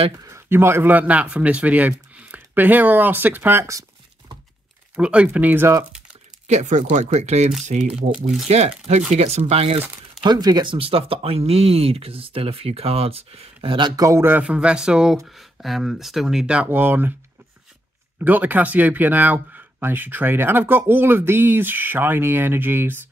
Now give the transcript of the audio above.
You might have learnt that from this video. But here are our 6 packs. We'll open these up, get through it quite quickly and see what we get. Hopefully get some bangers. Hopefully get some stuff that I need, because there's still a few cards. That Gold Earthen Vessel. Still need that one. Got the Cassiopeia now. Managed to trade it. And I've got all of these shiny energies.